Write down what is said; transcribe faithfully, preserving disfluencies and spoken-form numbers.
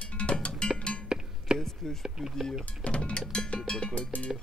Qu'est-ce que je peux dire? Je sais pas quoi dire.